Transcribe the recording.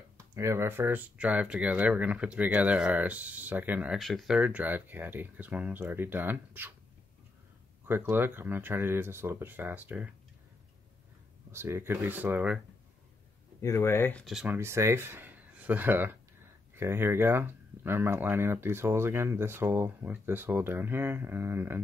We have our first drive together. We're going to put together our second, or actually third drive caddy, because one was already done. Quick look. I'm going to try to do this a little bit faster. We'll see, it could be slower. Either way, just want to be safe. So, okay, here we go. Remember about lining up these holes again. This hole with this hole down here, and